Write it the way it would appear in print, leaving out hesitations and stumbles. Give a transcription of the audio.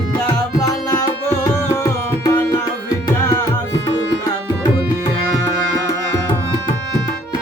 বানাও গো, বানাও ভিটা সুকা করিয়া।